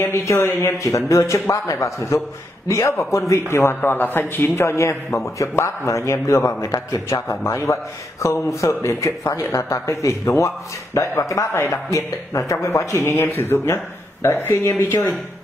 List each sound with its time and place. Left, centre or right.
0.0 s a man's voice: left
7.2 s a man's voice: left
13.0 s speech: left